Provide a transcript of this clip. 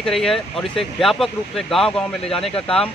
रही है और इसे व्यापक रूप से गांव-गांव में ले जाने का काम।